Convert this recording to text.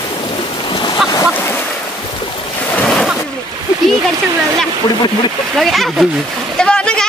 ஈ கடிச்சிடக்கூடாதுல்ல. புடி புடி புடி. ஓகே. இப்போ வந்துங்க.